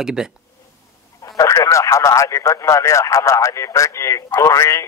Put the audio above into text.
بە. نەخێر، نا، حەمە عەلی بەگمان هەیە، حەمە عەلی بەگی کوڕی.